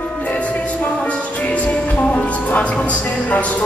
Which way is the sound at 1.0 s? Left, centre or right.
Left.